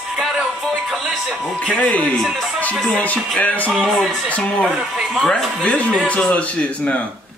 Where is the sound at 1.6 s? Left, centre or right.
Centre.